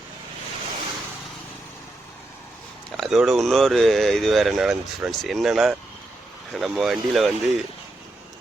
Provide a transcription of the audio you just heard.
அதோட இன்னொரு இது வேறு நடந்துச்சு ஃப்ரெண்ட்ஸ். என்னென்னா, நம்ம வண்டியில் வந்து